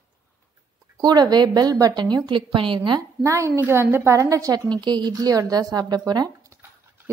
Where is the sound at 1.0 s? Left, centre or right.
Right.